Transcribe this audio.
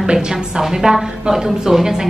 763. Mọi thông số nha dành.